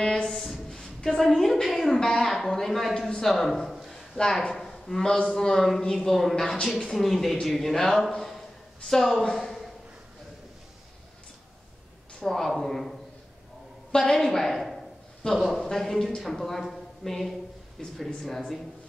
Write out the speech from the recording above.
Because I need to pay them back or they might do some, like, Muslim evil magic thingy they do, you know? So, problem. But anyway, the Hindu temple I've made is pretty snazzy.